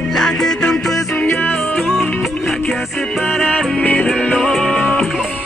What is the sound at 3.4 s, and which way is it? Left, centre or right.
Music, left.